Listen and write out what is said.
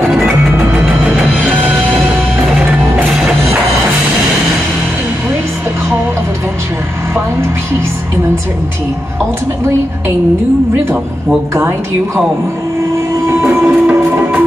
Embrace the call of adventure. Find peace in uncertainty. Ultimately, a new rhythm will guide you home.